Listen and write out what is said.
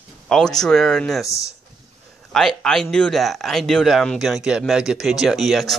Ultra rareness. I knew that. I knew that I'm gonna get Mega Pidgeot EX.